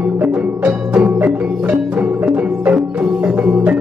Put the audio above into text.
(no speech)